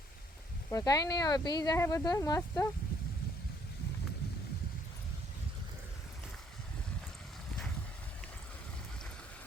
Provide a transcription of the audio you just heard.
પણ કાંઈ નહીં, હવે પી જાય બધું મસ્ત.